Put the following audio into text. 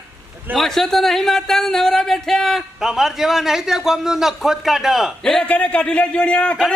મોશો તો નહીં મારતા ને નવરા બેઠ્યા. તમાર જેવા નહીં તે ગોમનું નખો જ કાઢ. એ કને કાઢી લે જોણિયા, કને?